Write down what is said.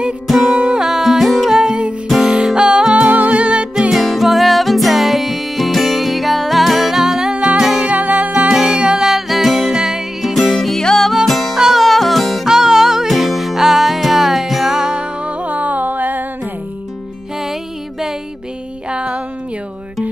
Don't lie awake. Oh, let me in for heaven's sake. La la la la la la la la la la. Oh, oh, oh, I, oh, and hey, hey, baby, I'm your.